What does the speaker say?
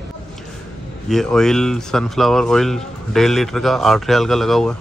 ये oil, sunflower oil 1.5 litre का 8 रियाल का लगा हुआ है।